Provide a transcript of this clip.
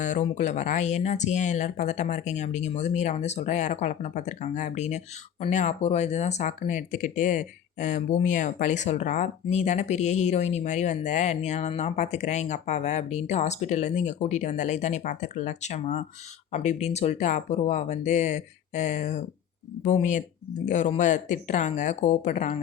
ரூமுக்குள்ளே வரா. என்னாச்சு, ஏன் எல்லோரும் பதட்டமாக இருக்கீங்க அப்படிங்கும்போது மீரா வந்து சொல்கிறா, யாரோ கொலை பண்ண பார்த்துருக்காங்க அப்படின்னு. உடனே அபூர்வா இதுதான் சாக்குன்னு எடுத்துக்கிட்டு பூமியை பழி சொல்கிறா. நீ தானே பெரிய ஹீரோயினி மாதிரி வந்த, நான் தான் பார்த்துக்கிறேன் எங்கள் அப்பாவை அப்படின்ட்டு ஹாஸ்பிட்டல்லேருந்து இங்கே கூட்டிகிட்டு வந்தால இதான் நீ பார்த்துக்கிற லட்சமா அப்படி இப்படின்னு சொல்லிட்டு அபூர்வா வந்து பூமியை ரொம்ப திட்டுறாங்க, கோவப்படுறாங்க.